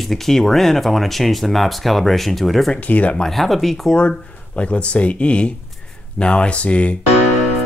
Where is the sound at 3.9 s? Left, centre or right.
Left.